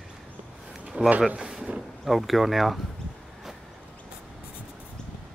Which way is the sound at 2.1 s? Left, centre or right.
Centre.